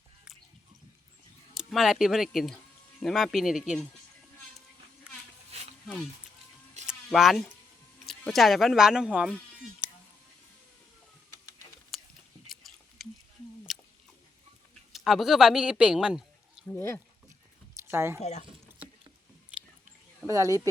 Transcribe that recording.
มาหลายปีบ่ได้กิน มาปีนี้ได้กิน หวาน รสชาติจะหวานๆ หอมๆ เอา มันคือว่ามีอีเป่งมัน เนี่ย ใส่ ใส่ละ ภาษาลีเป